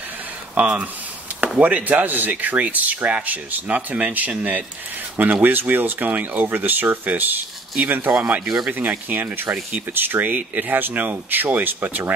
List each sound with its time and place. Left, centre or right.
0.6 s speech: right